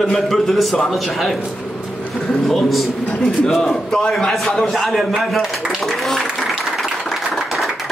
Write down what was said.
الماد بيرد لسه ما عملش حاجة خالص. طيب عايز اسمع دوشه عالية المادة.